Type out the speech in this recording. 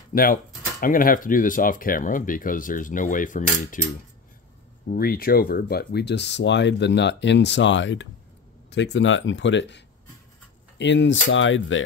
Now, I'm going to have to do this off camera because there's no way for me to reach over, but we just slide the nut inside, take the nut and put it inside there.